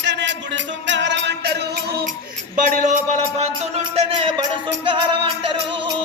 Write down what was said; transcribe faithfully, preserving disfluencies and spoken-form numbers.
గుడి శృంగారం అంటారు, బడి లోపల పంతులుంటేనే బడి శృంగారం అంటారు.